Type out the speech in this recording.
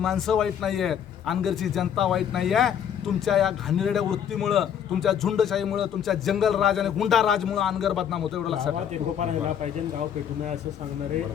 माणसं वाईट नाही आहेत, अनगरची जनता वाईट नाही आहे. तुमच्या या घाणेरड्या वृत्तीमुळं, तुमच्या झुंडशाहीमुळं, तुमच्या जंगल राज आणि गुंडा राजमुळं अनगर बदनाम होतं, एवढं लक्षात ठेवा. गावात एकोपा राहिला पाहिजे आणि गाव पेटू नये असं सांगणारे.